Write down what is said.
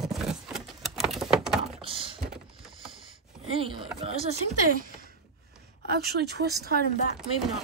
Anyway, guys, I think they actually twist tied him back. Maybe not.